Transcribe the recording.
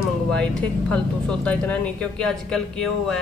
मंगवाए थे, फालतू सौदा इतना नहीं, क्योंकि आजकल क्या हुआ है।